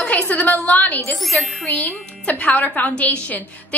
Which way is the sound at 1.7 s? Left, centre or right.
Left.